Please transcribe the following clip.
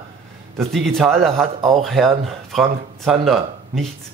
Das Digitale hat auch Herrn Frank Zander nichts